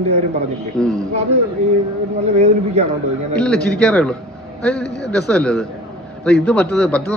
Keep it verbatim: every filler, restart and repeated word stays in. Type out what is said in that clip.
കാര്യം പറഞ്ഞില്ലേ? ഉം. അപ്പൊ അത് ഈ നല്ല വേദനിപ്പിക്കാറുണ്ടോ ഇങ്ങനെ? ഇല്ലില്ല, ചിരിക്കാറേ ഉള്ളൂ. അത് രസമല്ലേ അത്? അത് ഇത് മറ്റത് മറ്റത്.